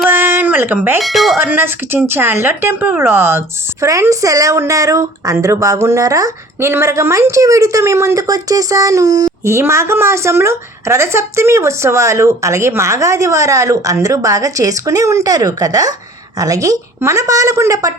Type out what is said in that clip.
Welcome back to Aruna's kitchen channel temple vlogs. Friends, ఎలా ఉన్నారు? అందరూ బాగున్నారా? నేను మరొక మంచి వీడియోతో మీ ముందుకు వచ్చేసాను. ఈ మాఘమాసంలో రథసప్తమి ఉత్సవాలు అలాగే మాఘాదివారాలు అందరూ బాగా చేసుకునే ఉంటారు కదా. అలాగే మన పాలకొండ.